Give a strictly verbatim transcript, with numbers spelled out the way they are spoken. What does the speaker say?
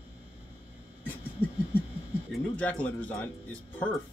Your new jack-o'-lantern design is perf.